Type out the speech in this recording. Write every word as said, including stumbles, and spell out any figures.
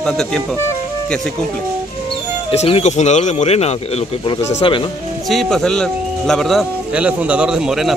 Bastante tiempo que sí cumple. Es el único fundador de Morena, lo que, por lo que se sabe, ¿no? Sí, pues él, la verdad, él es fundador de Morena.